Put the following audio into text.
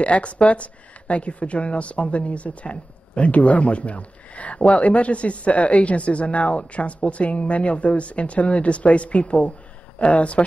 Expert. Thank you for joining us on the news at 10. Thank you very much, ma'am. Well, emergency agencies are now transporting many of those internally displaced people, especially.